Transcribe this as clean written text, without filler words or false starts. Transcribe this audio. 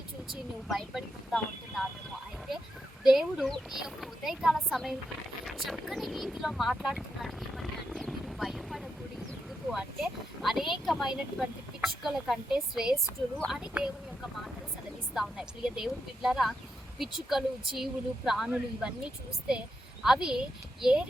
చూచి నువ్వు భయపడిపోతూ ఉంటున్నావేమో. అయితే దేవుడు ఈ యొక్క ఉదయకాల సమయంలో చక్కని రీతిలో మాట్లాడుతున్నాడు. ఏమని అంటే, మీరు భయపడకూడి. ఎందుకు అంటే అనేకమైనటువంటి పిచ్చుకల కంటే శ్రేష్ఠులు అని దేవుని యొక్క మాటలు సెలవిస్తూ ఉన్నాయి. ప్రియ దేవుని బిడ్డలారా, పిచ్చుకలు, జీవులు, ప్రాణులు ఇవన్నీ చూస్తే అవి ఏ